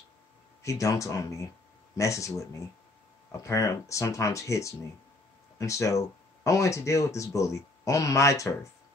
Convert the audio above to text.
He dunks on me, messes with me, apparently sometimes hits me. And so I wanted to deal with this bully on my turf.